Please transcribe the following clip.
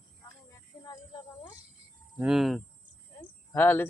হুম, হ্যাঁ।